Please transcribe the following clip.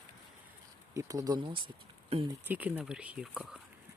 І плодоносить не тільки на верхівках.